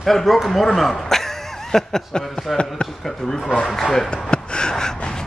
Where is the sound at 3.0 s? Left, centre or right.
Centre.